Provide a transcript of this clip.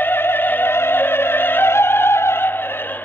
(no speech)